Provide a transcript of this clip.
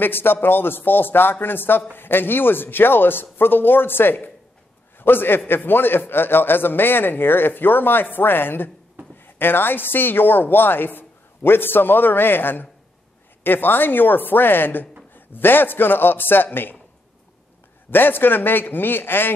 Mixed up in all this false doctrine and stuff, and he was jealous for the Lord's sake. Listen, as a man in here, if you're my friend and I see your wife with some other man, if I'm your friend, that's going to upset me. That's going to make me angry.